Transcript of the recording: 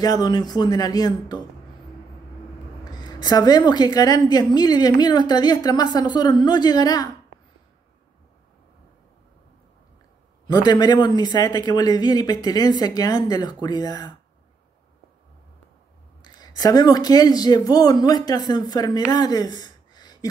No infunden aliento. Sabemos que caerán 10.000 y 10.000 a nuestra diestra, mas a nosotros no llegará. No temeremos ni saeta que vuele día, ni pestilencia que ande en la oscuridad. Sabemos que Él llevó nuestras enfermedades.